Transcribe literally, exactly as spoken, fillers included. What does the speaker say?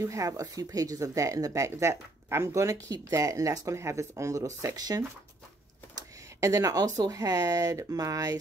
You have a few pages of that in the back. That I'm gonna keep that, and that's gonna have its own little section. And then I also had my